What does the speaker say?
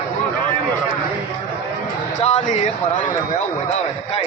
40 એક વાર હાલો ને ભાઈ, આવું હોય તો આવે ને કાંઈ.